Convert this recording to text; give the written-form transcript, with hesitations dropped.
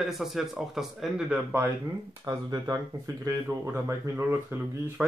Ist das jetzt auch das Ende der beiden, also der Duncan Fegredo oder Mike Mignola Trilogie? Ich weiß